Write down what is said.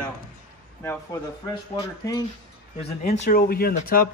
Now for the freshwater tank, there's an insert over here on the top.